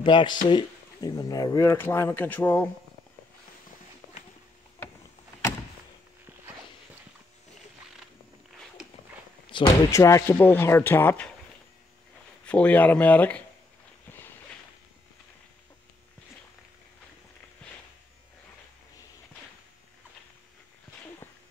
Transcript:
Back seat, even rear climate control. So retractable hardtop, fully automatic.